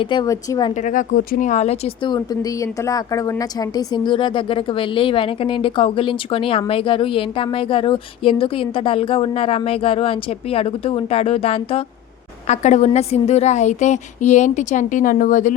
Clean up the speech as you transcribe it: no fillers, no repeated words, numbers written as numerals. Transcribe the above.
అయితే వచ్చి ఒంటరిగా కూర్చుని ఆలోచిస్తూ ఉంటుంది. ఇంతలో అక్కడ ఉన్న చంటి సింధూర దగ్గరకు వెళ్ళి వెనక నుండి కౌగిలించుకొని, అమ్మాయి గారు ఏంటి అమ్మాయి గారు ఎందుకు ఇంత డల్గా ఉన్నారు అమ్మాయి గారు అని చెప్పి అడుగుతూ ఉంటాడు. దాంతో అక్కడ ఉన్న సింధూర అయితే ఏంటి చంటి నన్ను వదులు.